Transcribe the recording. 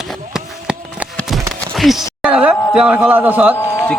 ইস, তুই আমার কলা দশ। তুই।